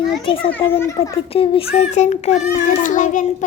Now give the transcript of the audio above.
आता गणपतीचे विसर्जन करणार. गणपती.